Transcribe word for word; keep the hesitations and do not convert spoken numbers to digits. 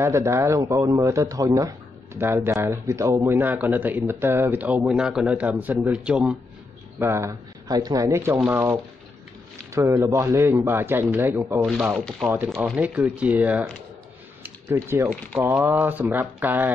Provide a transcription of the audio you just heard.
ដដែលបងប្អូនមើលទៅធុញណោះដដែលដដែលវីដេអូមួយណាក៏នៅតែ inverter វីដេអូមួយណាក៏នៅតែម៉ាស៊ីនវិលជុំបាទហើយថ្ងៃនេះចង់មកធ្វើរបស់លេងបាទចែករំលែកបងប្អូនបាទឧបករណ៍ទាំងអស់នេះគឺជាគឺជាឧបករណ៍សម្រាប់កែ។